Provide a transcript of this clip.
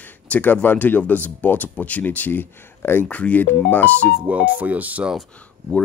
Take advantage of this bought opportunity and create massive wealth for yourself.